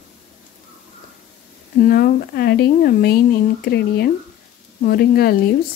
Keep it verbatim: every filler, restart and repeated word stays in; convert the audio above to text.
Now adding a main ingredient, moringa leaves.